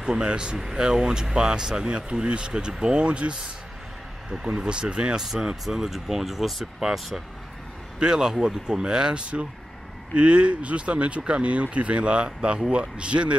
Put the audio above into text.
Comércio é onde passa a linha turística de bondes. Então, quando você vem a Santos, anda de bonde, você passa pela Rua do Comércio e justamente o caminho que vem lá da Rua General.